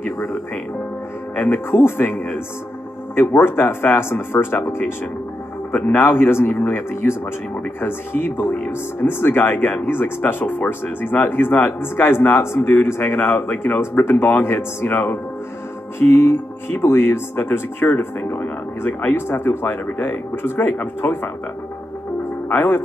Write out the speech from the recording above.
Get rid of the pain. And the cool thing is, it worked that fast in the first application, but now he doesn't even really have to use it much anymore because he believes, and this is a guy, again, he's like special forces. This guy's not some dude who's hanging out, like, you know, ripping bong hits, you know. He believes that there's a curative thing going on. He's like, I used to have to apply it every day, which was great. I'm totally fine with that. I only have